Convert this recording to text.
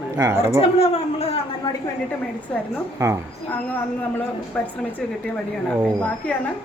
കുറച്ച് നമ്മൾ അംഗൻവാടിക്ക് വേണ്ടിയിട്ട് മേടിച്ചതായിരുന്നു. അങ്ങ് അന്ന് നമ്മൾ പരിശ്രമിച്ച് കിട്ടിയ വടിയാണ്. ബാക്കിയാണ്.